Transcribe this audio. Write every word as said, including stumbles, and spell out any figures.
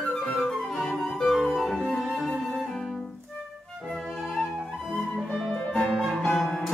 (no speech)